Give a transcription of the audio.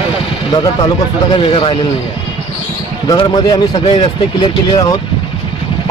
सुधागड तालुकासुद्धा काही वेगळा राहिलेला नाही आहे. सुधागडमध्ये आम्ही सगळे रस्ते क्लिअर केलेले आहोत.